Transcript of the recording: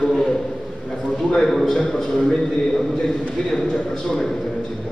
La fortuna de conocer personalmente a muchas instituciones y a muchas personas que están allí.